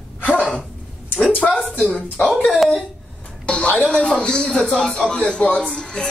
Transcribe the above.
Huh. Interesting. Okay. I don't know if I'm giving it a thumbs up yet, but it's